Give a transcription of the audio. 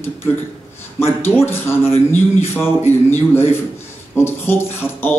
Te plukken. Maar door te gaan naar een nieuw niveau in een nieuw leven. Want God gaat altijd.